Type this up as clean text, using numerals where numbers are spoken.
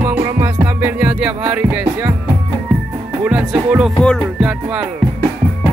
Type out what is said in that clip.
Remas tampilnya tiap hari guys ya. Bulan 10 full jadwal.